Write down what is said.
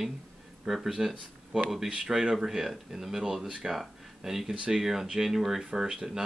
Represents what would be straight overhead in the middle of the sky. And you can see here on January 1st at